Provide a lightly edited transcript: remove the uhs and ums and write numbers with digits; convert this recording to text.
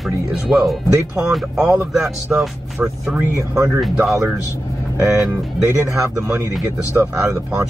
As well. They pawned all of that stuff for $300, and they didn't have the money to get the stuff out of the pawn.